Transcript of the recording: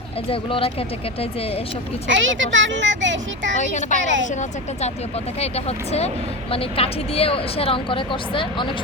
এই যেগুলো ওরা কেটে কেটে যে এসব কিছু এই তো বাংলাদেশ, এটা ওইখানে বাংলাদেশের হচ্ছে একটা জাতীয় পতাকা, এটা হচ্ছে মানে কাঠি দিয়ে সে রং করে করছে অনেক।